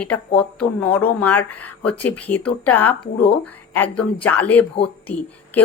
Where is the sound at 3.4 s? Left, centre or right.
Centre.